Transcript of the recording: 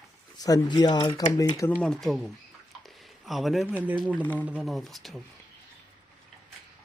സഞ്ചി ആ കംപ്ലീറ്റ് ഒന്ന് മണത്ത് നോക്കും. അവന് എന്തെങ്കിലും കൊണ്ടുവന്നുകൊണ്ടെന്നാണ് ഫസ്റ്റ്.